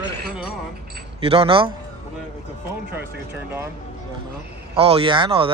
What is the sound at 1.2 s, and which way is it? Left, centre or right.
Speech, centre.